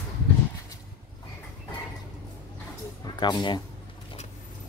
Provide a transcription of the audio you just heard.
Cong nha.